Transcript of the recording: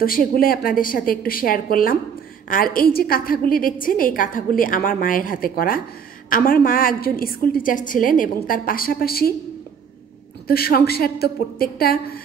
তো সেগুলোই আপনাদের সাথে একটু শেয়ার করলাম। আর এই যে কাঁথাগুলি দেখছেন, এই কাঁথাগুলি আমার মায়ের হাতে করা। আমার মা একজন স্কুল টিচার ছিলেন এবং তার পাশাপাশি তো সংসার তো প্রত্যেকটা